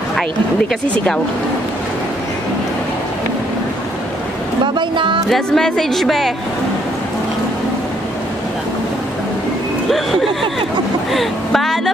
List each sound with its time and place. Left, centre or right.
0.8 s speech: centre
4.7 s speech: right
5.3 s a woman's voice: centre
9.8 s a woman's voice: centre